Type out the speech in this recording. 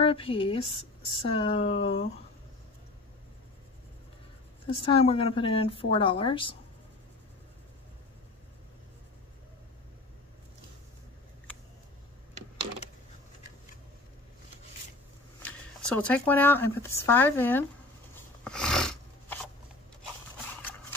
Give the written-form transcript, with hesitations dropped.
A piece, so this time we're going to put in $4. So we'll take one out and put this 5 in.